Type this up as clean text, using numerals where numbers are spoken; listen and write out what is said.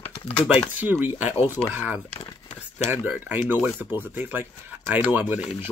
But by theory, I also have a standard. I know what it's supposed to taste like. I know I'm going to enjoy.